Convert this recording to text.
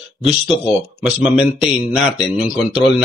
Gusto ko mas ma-maintain natin yung control.